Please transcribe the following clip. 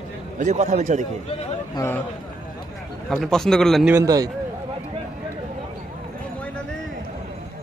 ওই যে কথা বলছো দেখি। হ্যাঁ। আপনি পছন্দ করলেন, নেবেন তাই?